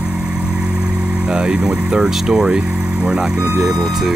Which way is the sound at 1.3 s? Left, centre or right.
Centre.